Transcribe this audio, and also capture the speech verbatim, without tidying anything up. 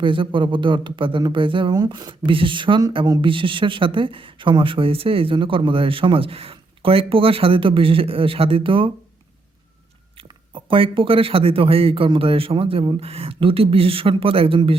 পেয়েছে, পরপদে অর্থ প্রাধান্য পেয়েছে এবং বিশেষণ এবং বিশেষ্যের সাথে সমাস হয়েছে, এই জন্য কর্মধারয় সমাস। কয়েক প্রকার সাধিত বিশেষ সাধিত কয়েক প্রকারে সাধিত হয় এই কর্মধারয় সমাস। যেমন দুটি বিশেষণ পদ একজন।